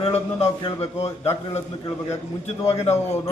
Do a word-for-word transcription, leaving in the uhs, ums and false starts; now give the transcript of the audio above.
ಹೇಳೋದನ್ನು ನಾವು ಕೇಳಬೇಕು, ಡಾಕ್ಟರ್ ಹೇಳೋದನ್ನು ಕೇಳಬೇಕು. ಯಾಕೆ ಮುಂಚಿತವಾಗಿ ನಾವು.